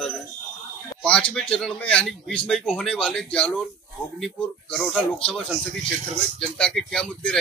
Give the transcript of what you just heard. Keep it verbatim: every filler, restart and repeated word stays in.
पांचवें चरण में यानी बीस मई को होने वाले जालौन, भोगनीपुर, गरौठा लोकसभा संसदीय क्षेत्र में जनता के क्या मुद्दे रहे?